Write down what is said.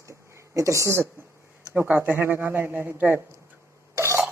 नाहीतर शिजत नाही. हो का, आता ह्याला घालायला हे ड्रायफ्रूट.